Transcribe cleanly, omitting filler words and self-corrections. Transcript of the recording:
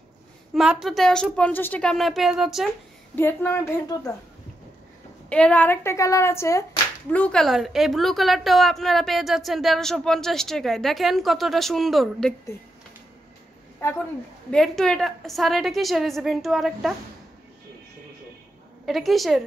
মাত্র 1350 টাকা আপনারা পেয়ে যাচ্ছেন ভিয়েতনামের ভেন্টোটা। এর আরেকটা কালার আছে ব্লু কালার, এই ব্লু কালারটাও আপনারা পেয়ে যাচ্ছেন 1350 টাকায়। দেখেন কতটা সুন্দর দেখতে। এখন ভেন্টু এটা স্যার, এটা কিসের? এই যে ভেন্টু আরেকটা, এটা কিসের?